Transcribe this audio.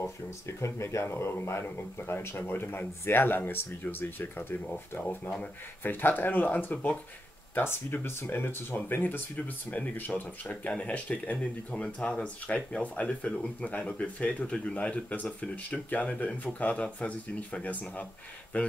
Jungs. Ihr könnt mir gerne eure Meinung unten reinschreiben. Heute mal ein sehr langes Video sehe ich hier gerade eben auf der Aufnahme. Vielleicht hat der ein oder andere Bock, das Video bis zum Ende zu schauen. Wenn ihr das Video bis zum Ende geschaut habt, schreibt gerne Hashtag Ende in die Kommentare. Schreibt mir auf alle Fälle unten rein, ob ihr Fate oder United besser findet. Stimmt gerne in der Infokarte ab, falls ich die nicht vergessen habe. Wenn